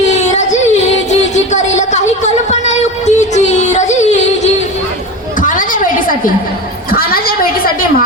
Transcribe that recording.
रजी जी जी करील काही कल्पना युक्तीची रजी जी. खानाच्या भेटीसाठी, खानाच्या भेटीसाठी.